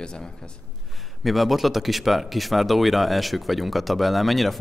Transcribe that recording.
Győzelmekhez. Mivel botlott a Kisvárda, újra elsők vagyunk a tabellán, mennyire